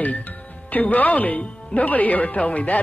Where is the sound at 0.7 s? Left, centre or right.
Left.